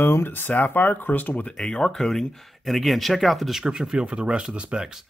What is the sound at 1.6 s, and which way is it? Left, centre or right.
Speech, centre.